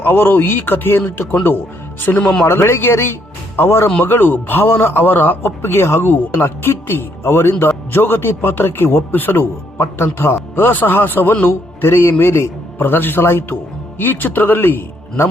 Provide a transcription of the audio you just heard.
ಅವರು ಈ ಕಥೆಯನ್ನಿಟ್ಟುಕೊಂಡು ಸಿನಿಮಾ ಮಾಡಲು ಬೆಳಗೇರಿ ಅವರ ಮಗಳು ಭಾವನಾ ಅವರ ಒಪ್ಪಿಗೆ ಹಾಗೂ ಕಿಟ್ಟಿ ಅವರಿಂದ ಜೋಗತಿ ಪಾತ್ರಕ್ಕೆ ಒಪ್ಪಿಸಲು ಪಟ್ಟಂತಹ ಅಸಾಹಸವನ್ನು ತೆರೆಯ ಮೇಲೆ ಪ್ರದರ್ಶಿಸಲಾಯಿತು. ಈ ಚಿತ್ರದಲ್ಲಿ ನಮ್ಮ.